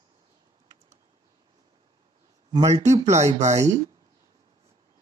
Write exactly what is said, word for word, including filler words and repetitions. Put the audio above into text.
multiply by.